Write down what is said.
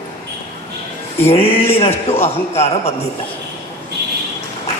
ಎಳ್ಳಿನಷ್ಟು ಅಹಂಕಾರ ಬಂದಿಲ್ಲ.